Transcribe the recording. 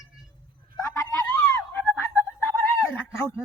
রাখ, রাখ।